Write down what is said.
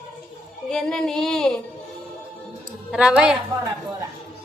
இது என்ன நீ ரவை?